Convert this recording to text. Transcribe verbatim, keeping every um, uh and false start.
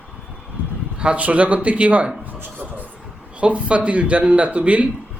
হাত সোজা করতে কি হয়? হুফাতিল জান্নাতু বিল।